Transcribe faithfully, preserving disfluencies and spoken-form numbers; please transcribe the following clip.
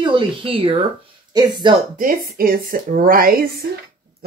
Jullie hier is dat this is rice.